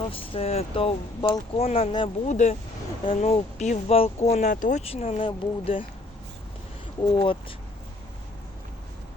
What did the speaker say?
Все, то балкона не буде, ну, пів балкона точно не буде. От.